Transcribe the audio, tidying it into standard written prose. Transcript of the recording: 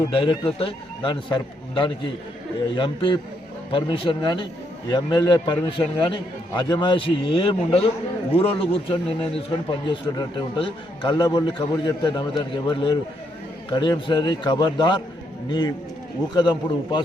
Direct వస్తాయి. దానికి MP permission కానీ ఎమ్మెల్యే పర్మిషన్ కానీ అజమాయిషి ఏముండదు. ఊరోళ్ళు కూర్చొని నిర్ణయం తీసుకొని పనిచేసుకున్నట్టే ఉంటుంది. కళ్ళబొల్లి కబురు చెప్తే నమ్మదానికి ఎవరు లేరు. కడియం శ్రీహరి ఖబర్దార్, నీ ఊకదంపుడు.